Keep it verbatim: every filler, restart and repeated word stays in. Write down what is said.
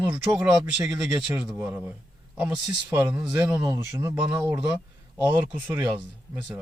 Çok rahat bir şekilde geçirirdi bu arabayı. Ama sis farının xenon oluşunu bana orada ağır kusur yazdı mesela.